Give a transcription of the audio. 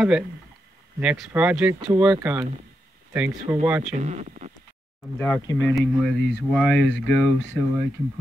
Have it. Next project to work on. Thanks for watching. I'm documenting where these wires go so I can put